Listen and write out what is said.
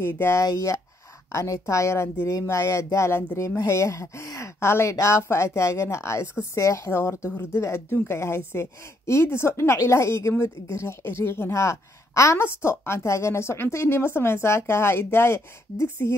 Daaya, ani taayaraan dareemaya, daalaan dareemaya, halay dhaafa a taagana, a iska seexda. Horta hurdada adduunka ay haysee iida soo dhinac Ilaah igama riixin. Haa, aanasto aan taaganayso cunto inima sameyn saaka. Haa, idaaya digsi.